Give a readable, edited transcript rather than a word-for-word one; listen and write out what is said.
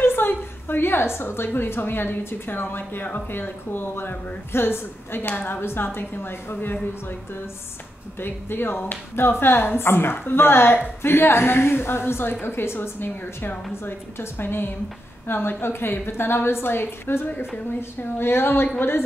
Was like, oh yeah, so like when he told me he had a YouTube channel, I'm like, yeah, okay, like cool, whatever. Because again, I was not thinking like, oh yeah, he's like this big deal. No offense. I'm not. But yeah, and then I was like, okay, so what's the name of your channel? He's like, just my name. And I'm like, okay, but then I was like, it was about your family's channel. Yeah, I'm like, what is